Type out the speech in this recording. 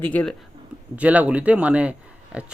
দিকের জেলাগুলিতে, মানে।